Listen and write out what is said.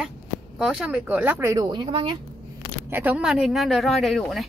Có trang bị cửa lóc đầy đủ nha các bác nhé. Hệ thống màn hình Android đầy đủ này.